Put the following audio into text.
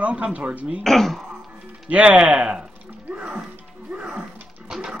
Don't come towards me. Yeah!